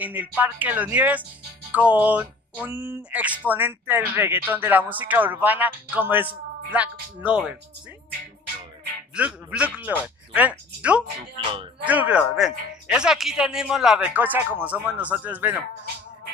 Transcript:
En el Parque de los Nieves con un exponente del reggaetón, de la música urbana, como es Black Lover, ¿sí? Blue Lover. Ven, ¿Du? Duke Lover. Duke Lover, ven. Es aquí tenemos la recocha como somos nosotros, bueno.